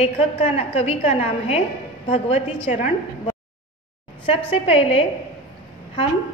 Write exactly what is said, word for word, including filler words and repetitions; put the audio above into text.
लेखक का ना, कवि का नाम है भगवती चरण। सबसे पहले हम।